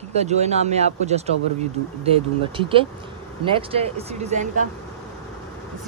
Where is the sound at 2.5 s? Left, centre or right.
Centre.